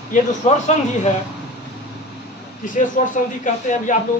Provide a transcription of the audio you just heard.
ये जो स्वर संधि है, किसे स्वर संधि कहते हैं अभी आप लोगों।